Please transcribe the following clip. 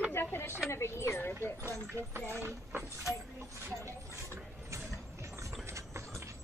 The definition of a year? Is it from this day?